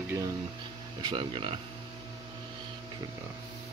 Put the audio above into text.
Again, actually I'm gonna turn the